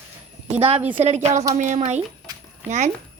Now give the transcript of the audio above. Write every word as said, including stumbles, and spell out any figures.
ഇതാ വിസിലടിക്കാനുള്ള സമയമായി. ഞാൻ.